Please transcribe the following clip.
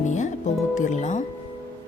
இப்போ ஊற்றிடலாம்.